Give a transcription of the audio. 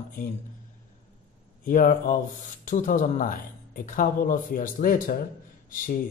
In year of 2009. A couple of years later, she